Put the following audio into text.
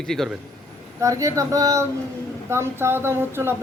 বিক্রি করবেন? টার্গেট আমরা দাম চাওয়া দাম হচ্ছিল।